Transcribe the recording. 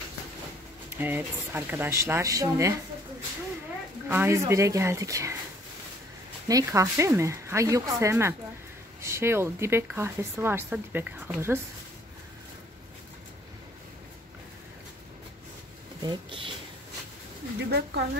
Evet arkadaşlar, şimdi A101'e geldik. Ne, kahve mi? Ay yok, sevmem. Şey ol, dibek kahvesi varsa dibek alırız. Dibek. Dibek kahve.